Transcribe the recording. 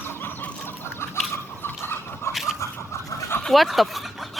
What the?